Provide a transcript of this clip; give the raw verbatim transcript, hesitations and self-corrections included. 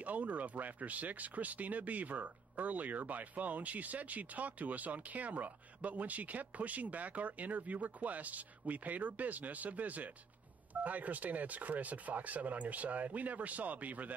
Owner of Rafter six, Christina Beaver. Earlier by phone, she said she'd talk to us on camera, but when she kept pushing back our interview requests, we paid her business a visit. Hi, Christina. It's Chris at Fox seven on your side. We never saw Beaver that.